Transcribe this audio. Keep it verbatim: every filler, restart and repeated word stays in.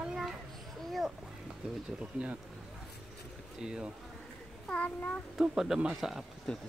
Itu jeruknya kecil. Itu pada masa apa itu?